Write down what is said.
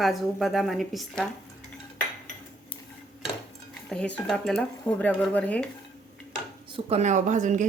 काजू, बदाम आणि पिस्ता. आता हे सुद्धा आपल्याला खोबऱ्याबरोबर हे सुकामेवा भाजून घ्यायचं.